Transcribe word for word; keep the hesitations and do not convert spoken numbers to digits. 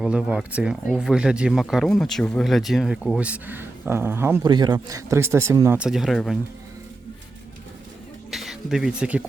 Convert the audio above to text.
В акції у вигляді макарону чи у вигляді якогось а, гамбургера триста сімнадцять гривень. Дивіться, які.